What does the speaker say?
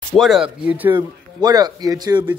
What up, YouTube? What up, YouTube? It's